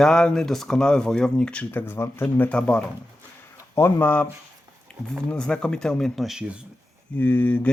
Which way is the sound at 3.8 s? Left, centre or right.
Left.